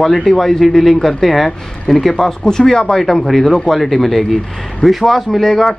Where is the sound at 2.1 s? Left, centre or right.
Centre.